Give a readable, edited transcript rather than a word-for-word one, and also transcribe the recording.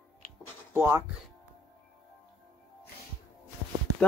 Block.